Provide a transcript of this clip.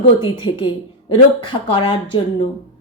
গতি থেকে রক্ষা করার জন্য।